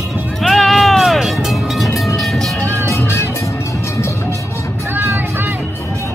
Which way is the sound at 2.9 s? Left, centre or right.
Left.